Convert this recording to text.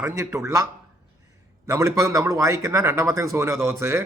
പറഞ്ഞിട്ടുള്ള നമ്മൾ വായിക്കുന്ന രണ്ടാമത്തെ സൂനഹദോസ്.